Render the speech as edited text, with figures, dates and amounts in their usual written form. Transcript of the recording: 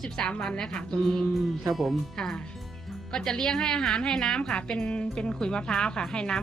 13 วันแล้วค่ะตรงนี้ ครับผม ค่ะ ก็จะเลี้ยงให้อาหารให้น้ำค่ะ เป็นขุยมะพร้าวค่ะ ให้น้ำ